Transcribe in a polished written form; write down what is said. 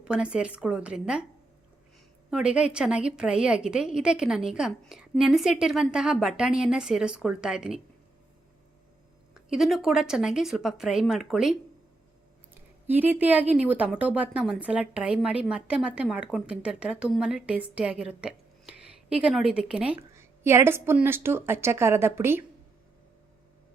ಉಪ್ಪನ್ನು ಸೇರಿಸ್ಕೊಳ್ಳೋದ್ರಿಂದ. ನೋಡಿ, ಈಗ ಇದು ಚೆನ್ನಾಗಿ ಫ್ರೈ ಆಗಿದೆ. ಇದಕ್ಕೆ ನಾನೀಗ ನೆನೆಸಿಟ್ಟಿರುವಂತಹ ಬಟಾಣಿಯನ್ನು ಸೇರಿಸ್ಕೊಳ್ತಾ ಇದ್ದೀನಿ. ಇದನ್ನು ಕೂಡ ಚೆನ್ನಾಗಿ ಸ್ವಲ್ಪ ಫ್ರೈ ಮಾಡ್ಕೊಳ್ಳಿ. ಈ ರೀತಿಯಾಗಿ ನೀವು ಟೊಮೊಟೊ ಬಾತ್ನ ಒಂದ್ಸಲ ಟ್ರೈ ಮಾಡಿ ಮತ್ತೆ ಮತ್ತೆ ಮಾಡ್ಕೊಂಡು ತಿಂತಿರ್ತೀರ, ತುಂಬಾ ಟೇಸ್ಟಿಯಾಗಿರುತ್ತೆ. ಈಗ ನೋಡಿ, ಇದಕ್ಕೇ 2 ಸ್ಪೂನ್ನಷ್ಟು ಅಚ್ಚ ಖಾರದ ಪುಡಿ.